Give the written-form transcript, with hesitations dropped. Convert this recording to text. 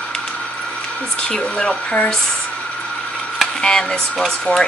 This cute little purse. And this was for